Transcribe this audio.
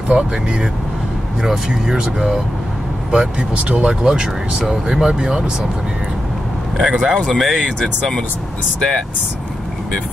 Thought they needed, you know, a few years ago, but people still like luxury, so they might be onto something here. Yeah, because I was amazed at some of the stats.